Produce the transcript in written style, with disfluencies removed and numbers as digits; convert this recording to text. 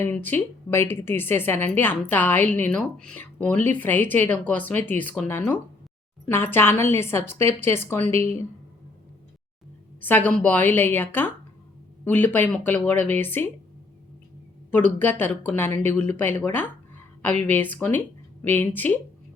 నుంచి బయటికి తీసేసానండి. అంత ఆయిల్ నేను ఓన్లీ ఫ్రై చేయడం కోసమే తీసుకున్నాను. నా ఛానల్ని సబ్స్క్రైబ్ చేసుకోండి. సగం బాయిల్ అయ్యాక ఉల్లిపాయ ముక్కలు కూడా వేసి పొడుగ్గా తరుక్కున్నానండి. ఉల్లిపాయలు కూడా అవి వేసుకొని వేయించి.